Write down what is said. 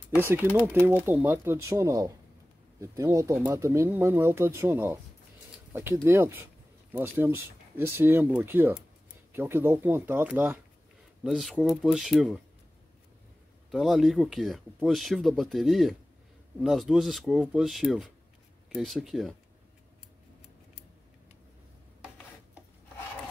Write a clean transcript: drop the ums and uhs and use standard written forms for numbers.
Esse aqui não tem o automático tradicional. Ele tem um automático também, mas não é o tradicional. Aqui dentro nós temos esse êmbolo aqui, ó, que é o que dá o contato lá nas escovas positivas. Então ela liga o quê? O positivo da bateria nas duas escovas positivas, que é isso aqui, ó.